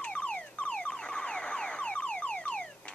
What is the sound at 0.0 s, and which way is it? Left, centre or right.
Car alarm, left.